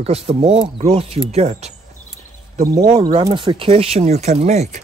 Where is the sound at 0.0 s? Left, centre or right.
Right.